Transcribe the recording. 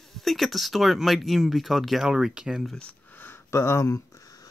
I think at the store it might even be called Gallery Canvas. But.